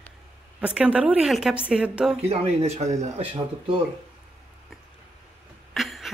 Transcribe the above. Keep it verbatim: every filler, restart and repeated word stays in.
بس كان ضروري هالكبسه هدو. أكيد عملية ناجحة لأشهر دكتور.